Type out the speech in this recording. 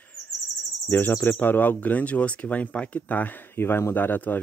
Deus já preparou algo grandioso que vai impactar e vai mudar a tua vida.